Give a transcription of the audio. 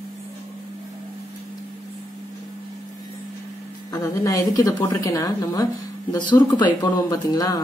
அதாவது நான் எதுக்கு இதை போட்டிருக்கேன்னா, நம்ம இந்த சுருக்கு பை போடுவோம் பாத்தீங்களா,